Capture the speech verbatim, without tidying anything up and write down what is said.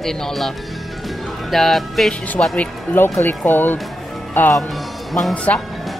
Tinola. The fish is what we locally call um, mangsa.